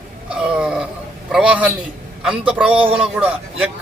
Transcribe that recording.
ప్రవాహాన్ని అంత ప్రవాహంలో కూడా.